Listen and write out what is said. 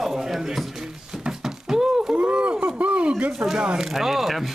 Woo-hoo-hoo, good for Donnie. I need him.